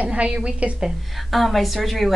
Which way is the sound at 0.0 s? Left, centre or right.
Right.